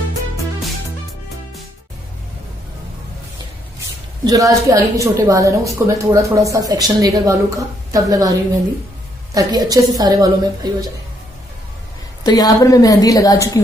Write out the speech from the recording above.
जो राज के आगे के छोटे बाल है ना, उसको मैं थोड़ा थोड़ा सा सेक्शन लेकर बालों का तब लगा रही हूँ मेहंदी, ताकि अच्छे से सारे बालों में अप्लाई हो जाए। तो यहाँ पर मैं मेहंदी लगा चुकी हूँ।